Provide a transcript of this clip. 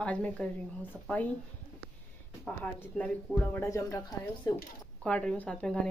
आज मैं कर रही हूँ सफाई, बाहर जितना भी कूड़ा वड़ा जम रखा है उसे उखाड़ रही हूँ, साथ में गाने।